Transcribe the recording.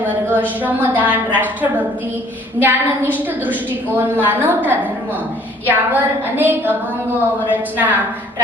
वर्ग, श्रमदान, राष्ट्रभक्ती, ज्ञाननिष्ठ दृष्टिकोन, मानवता धर्म यावर अनेक अभंग रचना.